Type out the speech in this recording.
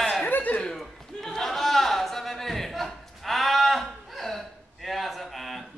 Gonna do. Ça va, ça va bien. Ah, yeah, ça va.